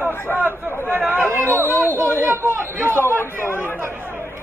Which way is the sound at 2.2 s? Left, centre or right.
Right.